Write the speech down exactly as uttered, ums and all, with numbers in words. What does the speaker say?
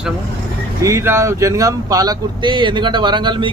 ఈ జనగాం, పాలకుర్తి, ఎందుకంటే వరంగల్.